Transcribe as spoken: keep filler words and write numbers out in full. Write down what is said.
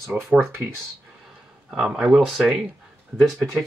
So a fourth piece. Um, I will say this particular